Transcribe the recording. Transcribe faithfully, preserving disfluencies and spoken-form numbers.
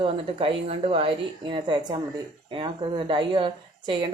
വന്നിട്ട് കൈ കൊണ്ട് വാരി ഇങ്ങനെ തേച്ചാൽ മതി. ഞങ്ങൾക്ക് ഡൈ ചെയ്യേണ്ട.